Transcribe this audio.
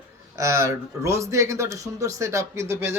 রোজ দিয়ে কিন্তু একটা সুন্দর সেট আপ কিন্তু পেয়ে।